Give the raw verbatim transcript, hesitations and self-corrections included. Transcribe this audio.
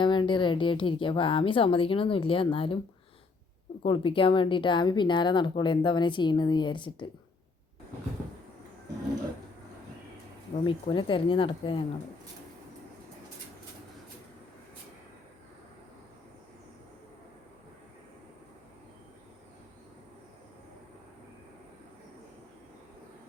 വേണ്ടി റെഡി ആയിട്ടിരിക്കുക. അപ്പോൾ ആമി സമ്മതിക്കണമൊന്നുമില്ല, എന്നാലും കുളിപ്പിക്കാൻ വേണ്ടിയിട്ട് ആമി പിന്നാലെ നടക്കുള്ളൂ, എന്താ അവനെ ചെയ്യണമെന്ന് വിചാരിച്ചിട്ട്. അപ്പോൾ മിക്കുവിനെ തിരഞ്ഞ് നടക്കുക ഞങ്ങൾ.